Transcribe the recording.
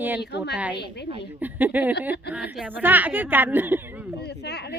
ยนปูไทย สะคือกัน ซื้อสะ